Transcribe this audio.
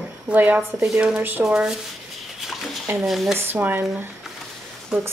layouts that they do in their store. And then this one looks